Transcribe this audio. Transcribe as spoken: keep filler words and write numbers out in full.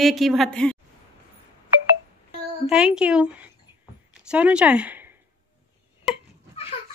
एक ही बात है। Thank you. Sonu चाय।